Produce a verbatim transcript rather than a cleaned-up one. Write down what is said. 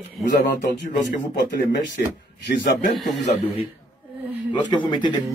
Vous avez entendu, lorsque vous portez les mèches, c'est Jézabel que vous adorez. Lorsque vous mettez des